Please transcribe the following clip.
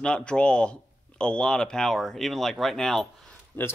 Not draw a lot of power. Even like right now, it's